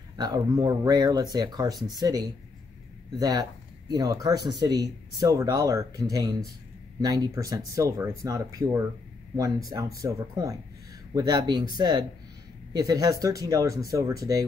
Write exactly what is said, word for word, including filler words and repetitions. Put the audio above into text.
Uh, a more rare, let's say a Carson City, that, you know, a Carson City silver dollar contains ninety percent silver. It's not a pure one ounce silver coin. With that being said, if it has thirteen dollars in silver today,